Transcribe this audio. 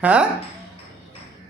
হ্যাঁ।